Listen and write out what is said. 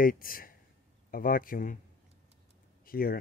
Create a vacuum here.